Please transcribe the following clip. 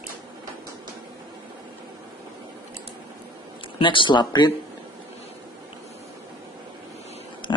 Next, Labrit.